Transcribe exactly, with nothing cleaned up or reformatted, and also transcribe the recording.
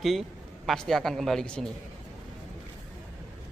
Pasti akan kembali ke sini.